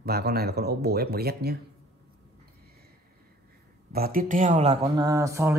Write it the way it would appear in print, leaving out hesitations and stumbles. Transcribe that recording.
Và con này là con Oppo F1s nhé. Và tiếp theo là con Sony.